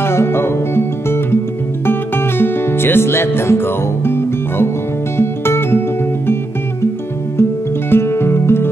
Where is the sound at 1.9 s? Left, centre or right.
Left.